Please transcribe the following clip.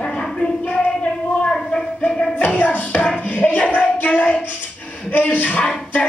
Ich habe mich gegen nur Widerstand in den Weg gelegt. Ich hatte